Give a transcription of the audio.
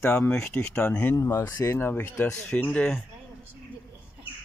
Da möchte ich dann hin, mal sehen, ob ich das finde.